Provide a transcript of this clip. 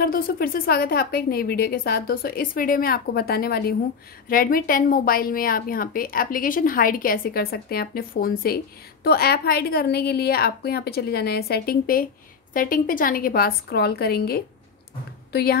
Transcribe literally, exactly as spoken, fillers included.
दोस्तों फिर से स्वागत है आपका एक नई वीडियो के साथ। दोस्तों इस वीडियो में आपको बताने वाली हूँ Redmi ten mobile में आप यहाँ पे एप्लीकेशन हाइड कैसे कर सकते हैं अपने फ़ोन से। तो ऐप हाइड करने के लिए आपको यहाँ पे चले जाना है सेटिंग पे। सेटिंग पे जाने के बाद स्क्रॉल करेंगे तो यहाँ।